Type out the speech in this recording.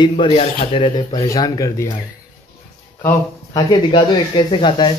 दिन भर यार खाते रहते, परेशान कर दिया है। खाओ, खा के दिखा दो एक कैसे खाता है।